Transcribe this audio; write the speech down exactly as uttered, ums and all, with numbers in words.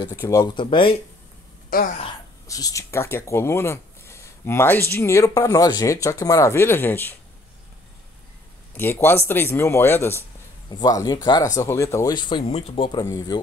Aqui logo também. Ah, deixa eu esticar aqui a coluna. Mais dinheiro pra nós, gente. Olha que maravilha, gente. E aí quase três mil moedas. Um valinho, cara, essa roleta hoje foi muito boa pra mim, viu?